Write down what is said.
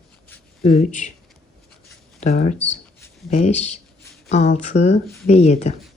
3, 4, 5, 6 ve 7.